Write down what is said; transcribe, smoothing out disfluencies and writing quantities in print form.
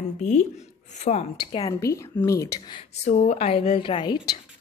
Be formed, can be made. So I will write.